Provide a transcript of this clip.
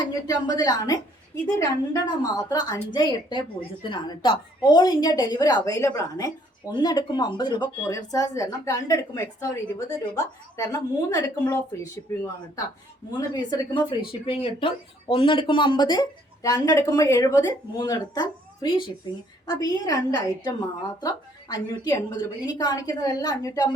550-ലാണ്. ഇത് രണ്ടെണ്ണം മാത്രം 580-നാണ് കേട്ടോ. All India delivery available ആണ്. ഒന്നെടുക്കുമ്പോൾ 50 രൂപ കൊറിയർ ചാർജ് തരണം. രണ്ടെടുക്കുമ്പോൾ എക്സ്ട്രാ ഒരു 20 രൂപ തരണം. മൂന്നെടുക്കുമ്പോഴോ ഫ്രീ ഷിപ്പിംഗും ആണ് കേട്ടോ. മൂന്ന് പീസ് എടുക്കുമ്പോൾ ഫ്രീ ഷിപ്പിംഗ് കിട്ടും. ഒന്നെടുക്കുമ്പോൾ 50, രണ്ടെടുക്കുമ്പോൾ 70, മൂന്നെടുത്താൽ ഫ്രീ ഷിപ്പിംഗ്. അപ്പോൾ ഈ രണ്ട് ഐറ്റം മാത്രം 580 രൂപ. ഇനി കാണിക്കുന്നതെല്ലാം 550.